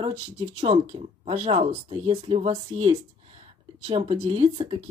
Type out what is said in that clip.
Короче, девчонки, пожалуйста, если у вас есть чем поделиться, какие